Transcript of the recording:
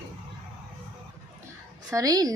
Sorry.